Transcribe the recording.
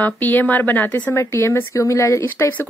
PMR बनाते समय TMS क्यों मिलाया जाता है, इस टाइप से।